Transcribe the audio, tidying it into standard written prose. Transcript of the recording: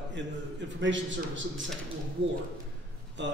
In the information service in the Second World War.